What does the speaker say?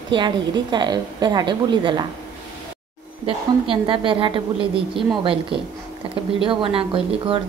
ଠିଆ ହେଇକିରି ବେରହାଟେ ବୁଲିଦେଲା। ଦେଖୁନ୍ କେନ୍ତା ବେରହାଟେ ବୁଲେଇ ଦେଇଛି ମୋବାଇଲକେ। ତାକେ ଭିଡ଼ିଓ ବନା କହିଲି ଘର।